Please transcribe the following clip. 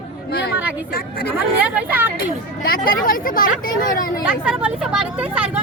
মেয়ে মারা গেছে। আমার মেয়ে রয়েছে 8 দিন। ডাক্তারি বলেছে বাড়িতেই মারা। ডাক্তার বলেছে বাড়িতে 4 ঘন্টা।